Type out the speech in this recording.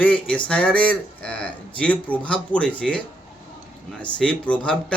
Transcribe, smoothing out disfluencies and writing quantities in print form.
এসআইআরের যে প্রভাব পড়েছে, সেই প্রভাবটা।